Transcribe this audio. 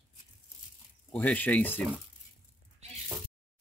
Com o recheio em cima.